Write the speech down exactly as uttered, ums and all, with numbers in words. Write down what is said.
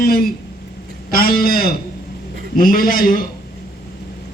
काल मुंबईला यो.